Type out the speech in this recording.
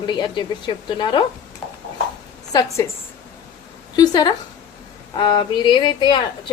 అని చెప్పేసి చెప్తున్నారు. సక్సెస్ చూసారా? మీరు ఏదైతే